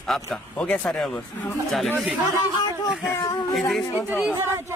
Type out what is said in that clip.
आपका हो गया सारे नंबर, चलो ठीक। इदरीस कौन सा होगा?